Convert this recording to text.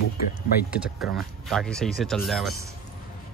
के बाइक के चक्कर में, ताकि सही से चल जाए बस।